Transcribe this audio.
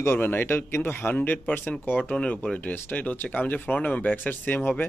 করবেন না, এটা কিন্তু 100% কটনের উপরে ড্রেসটা। এটা হচ্ছে কামিজের ফ্রন্ট এবং back side same হবে।